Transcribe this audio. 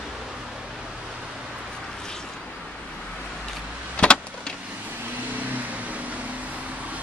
(no speech)